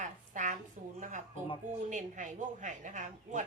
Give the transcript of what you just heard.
30 นะคะ ตัวปูเน้นไห้วงไห้นะคะงวด